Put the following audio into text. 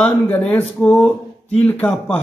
भगवान गणेश को तिल का।